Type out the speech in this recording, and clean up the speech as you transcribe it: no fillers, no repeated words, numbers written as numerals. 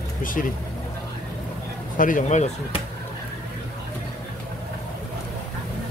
부시리 살이 정말 좋습니다.